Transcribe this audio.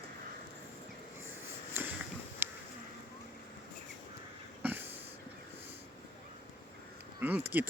Ну, такий.